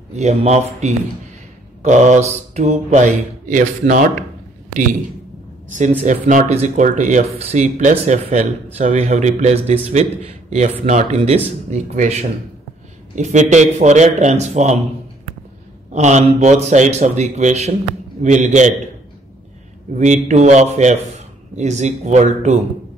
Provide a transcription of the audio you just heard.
M of t cos 2 pi f naught t. Since f naught is equal to fc plus fl, so we have replaced this with f naught in this equation. If we take Fourier transform on both sides of the equation, we will get V2 of f is equal to